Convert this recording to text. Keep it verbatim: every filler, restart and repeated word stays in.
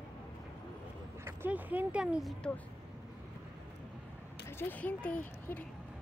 Aquí hay gente, amiguitos. Aquí hay gente, miren.